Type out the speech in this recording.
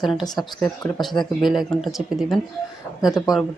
চ্যানেলটা সাবস্ক্রাইব করে পাশে থাকা বেল আইকনটা চেপে দিবেন, যাতে পরবর্তী।